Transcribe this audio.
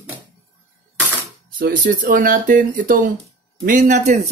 So, switch on natin itong main natin.